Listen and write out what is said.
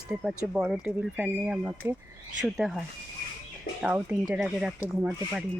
বুঝতে পারছো, বড় টেবিল ফ্যান নিয়ে আমাকে শুতে হয়, তাও 3টের আগে রাত্রে ঘুমাতে পারি না।